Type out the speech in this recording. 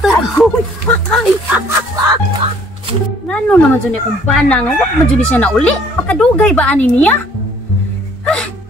Agoy, patay. Ngano naman dyan akong bana nga wa man dyan siya na uli. Pagkadugay ba ani niya? Ah,